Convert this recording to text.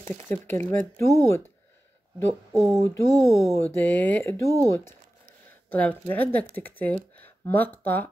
تكتب كلمة دود، دو دود دود. طلبت من عندك تكتب مقطع.